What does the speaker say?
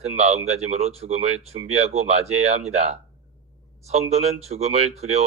마음가짐으로 죽음을 준비하고 맞이해야 합니다. 성도는 죽음을 두려워.